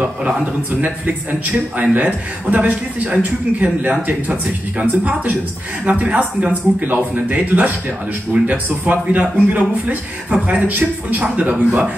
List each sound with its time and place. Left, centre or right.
0.7 s a man's voice: right